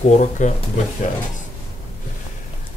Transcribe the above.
Coracobrachialis.